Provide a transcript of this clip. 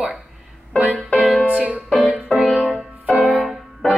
4. 1 and 2 and 3, 4. 1.